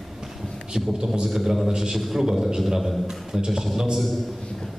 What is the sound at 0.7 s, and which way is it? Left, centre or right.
A man's voice, centre.